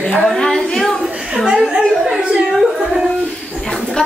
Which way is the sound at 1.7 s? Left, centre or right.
Centre.